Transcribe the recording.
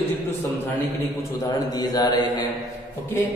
Adjective समझाने के लिए कुछ उदाहरण दिए जा रहे हैं। ओके।